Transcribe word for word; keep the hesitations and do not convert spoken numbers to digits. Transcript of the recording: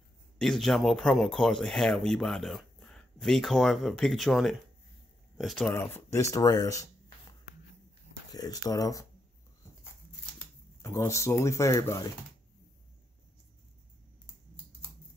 These are jumbo promo cards they have when you buy the V card with Pikachu on it. Let's start off. This the rares. Okay, start off. I'm going slowly for everybody.